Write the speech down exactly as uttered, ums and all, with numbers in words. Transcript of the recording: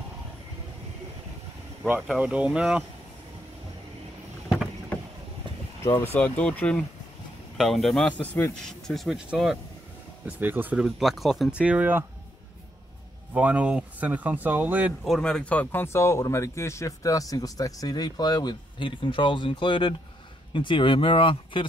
Right power door mirror, driver side door trim, power window master switch, two switch type. This vehicle's fitted with black cloth interior, vinyl center console lid, automatic type console, automatic gear shifter, single stack C D player with heater controls included, interior mirror, courtesy